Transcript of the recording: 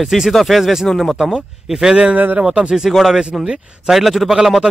సీసీతో phase వేసింది ఉంది మొత్తము. ఈ ఫేజ్ ఏంటంటే మొత్తం సీసీ గోడ వేసింది ఉంది. సైడ్ లో చుట్టుపక్కల మొత్తం.